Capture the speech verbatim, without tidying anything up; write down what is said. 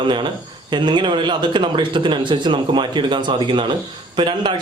എന്നിങ്ങനെ വേണമെങ്കിലും അതൊക്കെ നമ്മുടെ ഇഷ്ടത്തിനനുസരിച്ച് നമുക്ക് മാറ്റിയെടുക്കാൻ സാധിക്കുന്നതാണ്. ഇപ്പോൾ രണ്ടാഴ്ച.